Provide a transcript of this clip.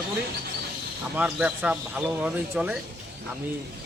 করি। আমার ব্যবসা ভালোভাবেই চলে। আমি।